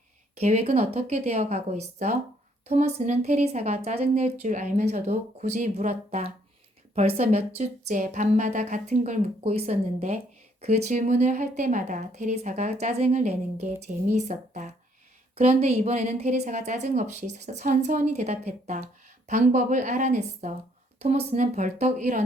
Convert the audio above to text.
계획은 어떻게 되어 가고 있어? 토머스는 테리사가 짜증낼 줄 알면서도 굳이 물었다. 벌써 몇 주째 밤마다 같은 걸 묻고 있었는데 그 질문을 할 때마다 테리사가 짜증을 내는 게 재미있었다. 그런데 이번에는 테리사가 짜증 없이 선선히 대답했다. 방법을 알아냈어. 토머스는 벌떡 일어나.